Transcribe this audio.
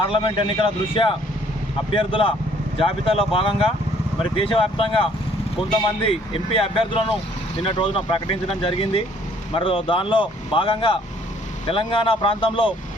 Parliament ఎన్నికల దృష్ట్యా అభ్యర్థుల జాబితాలో భాగంగా మరి దేశవ్యాప్తంగా కొంతమంది ఎంపీ అభ్యర్థులను నిన్నటి రోజున ప్రకటించడం జరిగింది. మరి దానిలో భాగంగా తెలంగాణ ప్రాంతంలో